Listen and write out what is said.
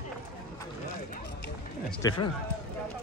It's different.